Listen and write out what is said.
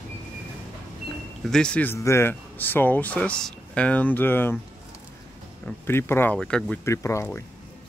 This is the sauces and приправы. Как будет приправы?